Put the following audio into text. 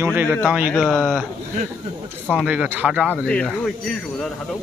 用这个当一个放这个茶渣的这个。金属的，它都。